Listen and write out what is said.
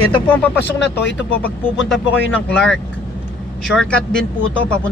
Ito po ang papasok na to. Ito po pag pupunta po kayo ng Clark. Shortcut din po to papunta.